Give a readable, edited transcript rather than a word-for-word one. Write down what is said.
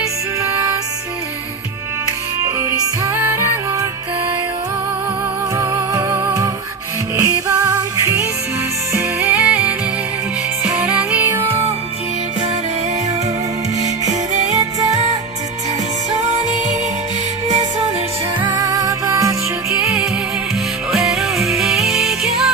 크리스마스엔 우리 사랑 올까요? 이번 크리스마스에는 사랑이 오길 바래요. 그대의 따뜻한 손이 내 손을 잡아주길. 외로움 이겨.